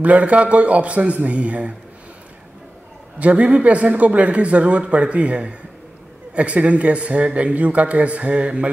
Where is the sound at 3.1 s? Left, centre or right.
Right.